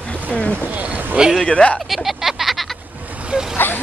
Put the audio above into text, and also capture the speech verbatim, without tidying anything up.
What do you think of that?